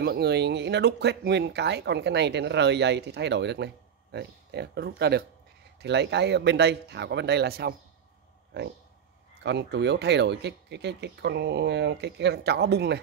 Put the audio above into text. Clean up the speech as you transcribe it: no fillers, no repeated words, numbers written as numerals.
Mọi người nghĩ nó đúc hết nguyên cái, còn cái này thì nó rời dày thì thay đổi được này. Đấy, nó rút ra được. Thì lấy cái bên đây thả qua bên đây là xong. Đấy. Còn chủ yếu thay đổi cái con chó bung này.